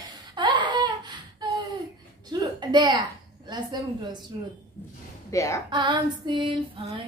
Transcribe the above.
True. There. Last time it was truth. There. I'm still fine.